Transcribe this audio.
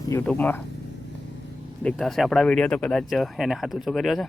યુટ્યુબમાં દેખતા હશે આપણા વીડિયો, તો કદાચ એને હાથ ઊંચો કર્યો છે.